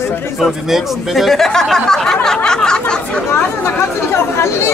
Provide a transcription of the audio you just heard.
So, die nächsten bitte. Da kannst du dich auch anlehnen.